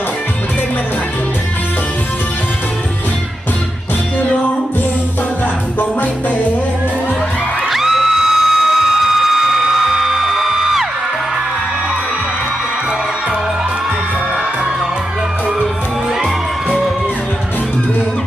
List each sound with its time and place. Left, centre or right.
5.8 s music: left
7.7 s music: centre
9.9 s music: centre
16.2 s music: centre